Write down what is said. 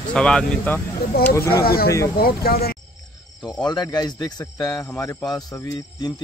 सब आदमी तो बहुत ज़्यादा। तो all right guys, देख सकते हैं हमारे पास अभी तीन।